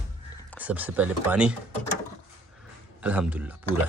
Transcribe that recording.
सबसे पहले पानी, अल्हम्दुलिल्लाह पूरा।